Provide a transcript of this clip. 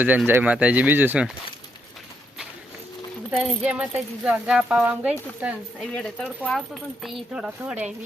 બધાને જય માતાજી. બીજું શું? બધાને જય માતાજી. જો આ ગા પાવા આમ ગઈ હતી તો એ વેળે તડકો આવતો હતો ને તે ઈ થોડા થોડે.